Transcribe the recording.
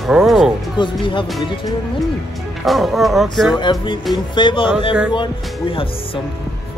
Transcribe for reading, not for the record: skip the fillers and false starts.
Oh. Because we have a vegetarian menu. Oh, okay. So in favor of everyone, we have something.